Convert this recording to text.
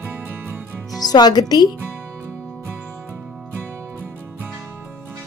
Swagati.